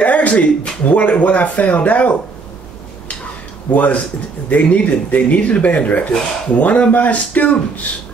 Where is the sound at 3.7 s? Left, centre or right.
Left.